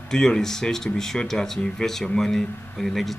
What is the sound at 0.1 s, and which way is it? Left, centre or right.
Speech, centre.